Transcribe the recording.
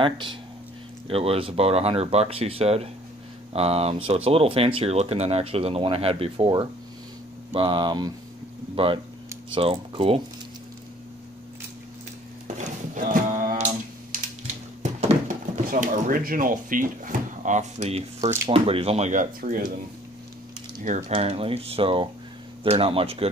It was about $100, he said. So it's a little fancier looking than the one I had before. But so cool. Some original feet off the first one, but he's only got three of them here apparently, so they're not much good.